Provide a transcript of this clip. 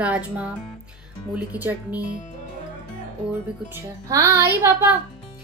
राजमा, मूली की चटनी और भी कुछ है। हाँ आई पापा।